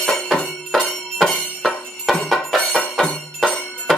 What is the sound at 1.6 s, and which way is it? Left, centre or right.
Music, centre.